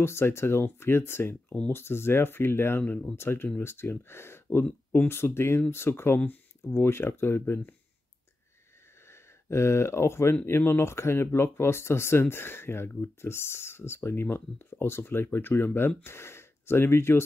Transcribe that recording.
Seit 2014 und musste sehr viel lernen und Zeit investieren, und um zu dem zu kommen, wo ich aktuell bin. Auch wenn immer noch keine Blockbuster sind, ja gut, das ist bei niemandem, außer vielleicht bei Julien Bam. Seine Videos.